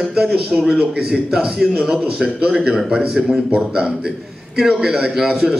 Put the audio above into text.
Sobre lo que se está haciendo en otros sectores que me parece muy importante. Creo que las declaraciones